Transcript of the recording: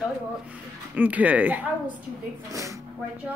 Okay. Yeah, I was too big for him. Right, Joe?